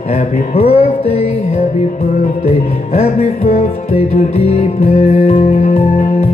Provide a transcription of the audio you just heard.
Happy birthday, happy birthday, happy birthday to Deepak.